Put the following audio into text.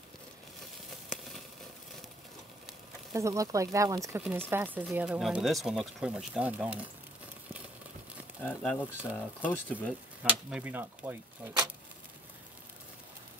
Doesn't look like that one's cooking as fast as the other one. No, but this one looks pretty much done, don't it? That looks close to it. Not, maybe not quite, but.